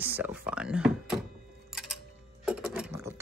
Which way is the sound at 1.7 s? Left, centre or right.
Centre.